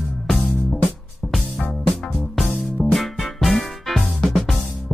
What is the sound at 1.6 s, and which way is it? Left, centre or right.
Music, left.